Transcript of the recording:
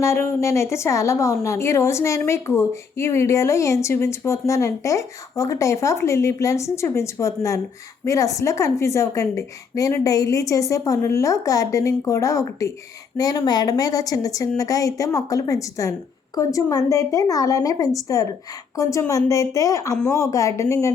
నేనైతే చాలా బాగున్నాను. ఈరోజు నేను మీకు ఈ వీడియోలో ఏం చూపించబోతున్నానంటే ఒక type of lily ప్లాంట్స్ని చూపించబోతున్నాను. మీరు అసలు కన్ఫ్యూజ్ అవ్వకండి. నేను డైలీ చేసే పనుల్లో గార్డెనింగ్ కూడా ఒకటి. నేను మేడ మీద చిన్న చిన్నగా అయితే మొక్కలు పెంచుతాను. కొంచెం మంది అయితే నాలానే పెంచుతారు, కొంచెం మంది అయితే అమ్మో గార్డెనింగ్.